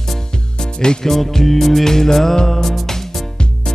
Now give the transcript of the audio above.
Et quand tu es là,